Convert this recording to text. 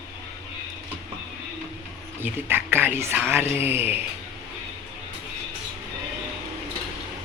இது தக்காளி சாறு.